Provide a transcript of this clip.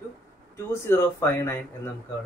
to 2059 എന്ന് നമുക്ക് അവിടെ.